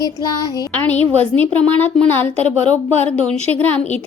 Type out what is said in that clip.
घेतला आहे आणि वजनी प्रमाणात म्हणाल तर बरोबर 200 ग्राम इथे.